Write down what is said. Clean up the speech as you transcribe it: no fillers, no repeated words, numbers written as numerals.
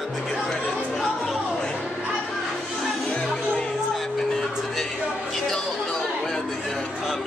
To get ready for, you know, everything is happening today. You don't know whether you're coming.